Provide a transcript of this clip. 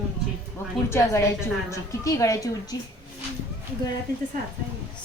उंची. व पुढच्या गळ्याची उंची किती? गळ्याची उंची? गळा त्यांचा 7 आहे.